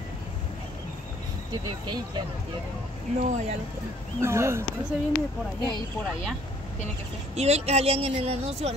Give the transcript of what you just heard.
Yo digo que ahí ya no tiene. No, allá lo tiene. No, ese viene de por allá. Y por allá. Tiene que ser. Y ven que salían en el anuncio.